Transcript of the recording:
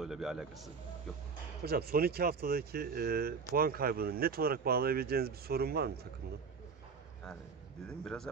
Bir alakası yok. Hocam son 2 haftadaki puan kaybını net olarak bağlayabileceğiniz bir sorun var mı takımda? Yani dedim biraz.